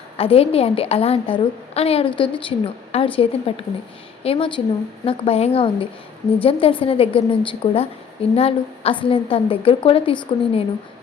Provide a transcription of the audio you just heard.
అదేంటి అంటే అలా అంటారు అని అడుగుతుంది చిన్ను ఆవిడ చేతిని పట్టుకుని. ఏమో చిన్ను, నాకు భయంగా ఉంది. నిజం తెలిసిన దగ్గర నుంచి కూడా ఇన్నాళ్ళు అసలు నేను తన దగ్గర కూడా తీసుకుని నేను.